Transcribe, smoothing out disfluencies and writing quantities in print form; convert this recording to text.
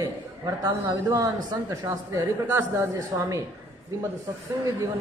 વડતાલના વિદ્વાન સંત શાસ્ત્રી હરિપ્રકાશદાસજી સ્વામી શ્રીમદ સત્સંગી જીવન.